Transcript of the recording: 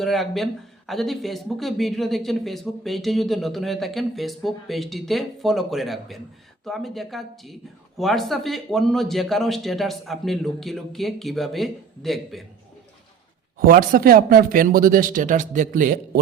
করে রাখবেন। আর যদি ফেসবুকে ভিডিও দেখছেন, ফেসবুক পেজটি যদি নতুন হয়ে থাকেন, ফেসবুক পেজটিতে ফলো করে রাখবেন। তো আমি দেখাচ্ছি হোয়াটসঅ্যাপে অন্য যে কারো স্ট্যাটাস আপনি লুকিয়ে লুকিয়ে কিভাবে দেখবেন। হোয়াটসঅ্যাপে আপনার ফ্রেন্ড বন্ধুদের স্ট্যাটাস দেখলে।